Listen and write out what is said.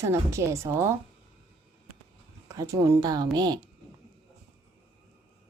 붙여넣기 해서 가져온 다음에.